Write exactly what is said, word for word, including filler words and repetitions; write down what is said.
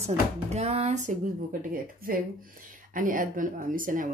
Gaanse guud buu ka dhigaya kafeegu. Ani aad baan u aaminsanahay.